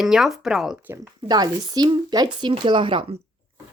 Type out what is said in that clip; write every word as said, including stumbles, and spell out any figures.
В пралки. Далі сім, п'ять-сім кілограм.